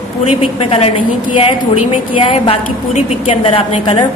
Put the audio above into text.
पूरी पिक में कलर नहीं किया है, थोड़ी में किया है, बाकी पूरी पिक के अंदर आपने कलर।